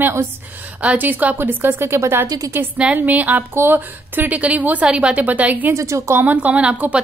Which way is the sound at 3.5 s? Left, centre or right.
Right.